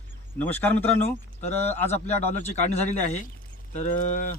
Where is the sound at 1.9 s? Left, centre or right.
Centre.